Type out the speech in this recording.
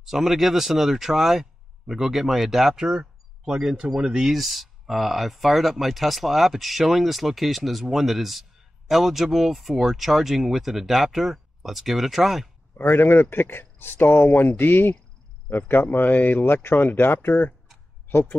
So I'm going to give this another try. I'm going to go get my adapter, plug into one of these. I've fired up my Tesla app. It's showing this location as one that is eligible for charging with an adapter. Let's give it a try. All right, I'm going to pick stall 1D. I've got my Lectron adapter. Hopefully